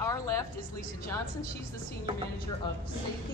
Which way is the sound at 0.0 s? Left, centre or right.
Centre.